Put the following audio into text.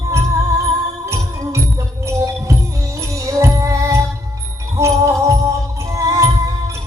จมูกพี่แหลม หอมแก้ม